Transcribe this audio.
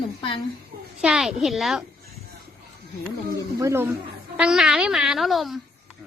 นมปัง ใช่เห็นแล้ว โอ้โหลมเย็น โอ้ยลม ตั้งนานไม่มาเนาะลม